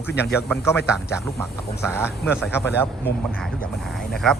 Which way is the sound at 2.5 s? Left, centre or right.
Centre.